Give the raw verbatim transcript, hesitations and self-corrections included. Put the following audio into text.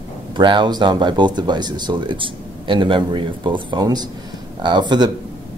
Browsed on by both devices, so it's in the memory of both phones. Uh, for the